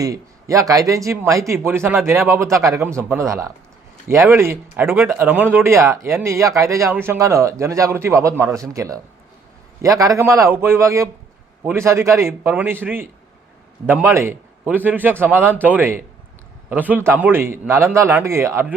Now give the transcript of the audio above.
या कायद्यांची माहिती पोलिसांना देण्याबाबतचा कार्यक्रम संपन्न झाला. यावेळी ॲडव्होकेट रमण दोडिया यांनी या कायद्याच्या अनुषंगानं जनजागृतीबाबत मार्गदर्शन केलं. या कार्यक्रमाला उपविभागीय पोलीस अधिकारी परभणी श्री डंबाळे, पोलीस निरीक्षक समाधान चौरे, रसूल तांबोळी, नालंदा लांडगे, अर्जुन.